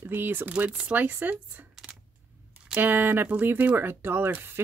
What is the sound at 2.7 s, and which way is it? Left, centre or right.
Speech, right.